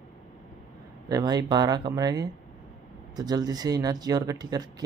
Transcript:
अरे भाई 12 कम रह गए, तो जल्दी से एनर्जी और इकट्ठी करके।